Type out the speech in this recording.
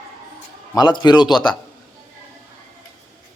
मलाच फिरवतो आता.